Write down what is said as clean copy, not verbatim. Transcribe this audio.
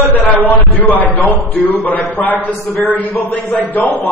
That I want to do, I don't do, but I practice the very evil things I don't want.